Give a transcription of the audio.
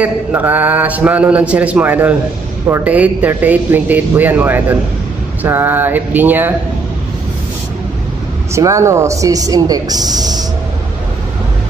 Naka Shimano ng series mga idol. 48, 38, 28 po yan mga idol. Sa FD niya, Shimano 6 Index.